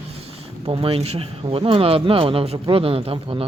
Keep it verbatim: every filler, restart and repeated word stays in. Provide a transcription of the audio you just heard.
Поменше. Вот, ну, вона одна, вона вже продана, там вона.